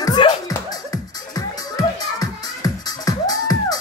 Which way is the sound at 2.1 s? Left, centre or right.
Centre.